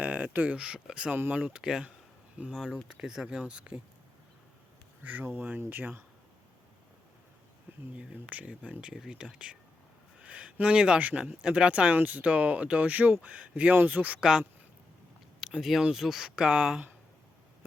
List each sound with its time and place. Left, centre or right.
0.0 s speech: right
0.5 s speech: centre
1.3 s speech: right
1.5 s speech: centre
2.4 s speech: right
2.8 s speech: centre
5.3 s speech: right
7.9 s speech: right
10.2 s a sound: right
11.0 s speech: right
11.9 s speech: right
14.2 s speech: centre
16.3 s speech: centre